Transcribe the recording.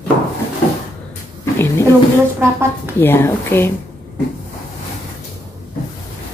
Ini 3 kilo seperempat. Ya, oke.